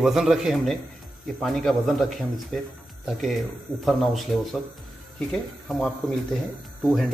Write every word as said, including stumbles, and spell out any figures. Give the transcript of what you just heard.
वज़न रखे हमने, ये पानी का वज़न रखे हम इस पर ताकि ऊपर ना उछले वो सब, ठीक है। हम आपको मिलते हैं टू हैंड।